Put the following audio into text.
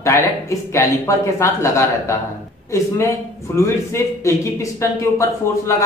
Direct इस caliper के साथ लगा रहता है। इसमें फ्लूइड सिर्फ एक ही पिस्टन के ऊपर फोर्स लगा।